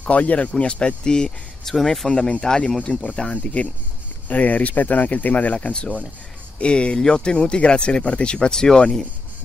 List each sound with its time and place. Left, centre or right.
0.0 s speech: left; by 1.3 s centre
1.7 s speech: centre
2.0 s speech: centre
4.3 s speech: left
5.6 s speech: left